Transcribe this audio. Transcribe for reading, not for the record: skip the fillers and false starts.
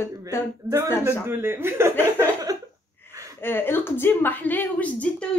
دورنا الدولاب. القديم محلاه وجديد تو.